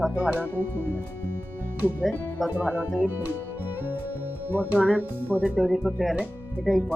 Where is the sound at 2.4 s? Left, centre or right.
Right.